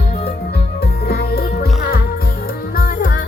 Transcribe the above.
ไรคุณค่าจริงนอรัก